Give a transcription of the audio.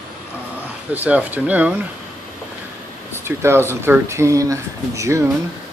This afternoon, it's 2013 June.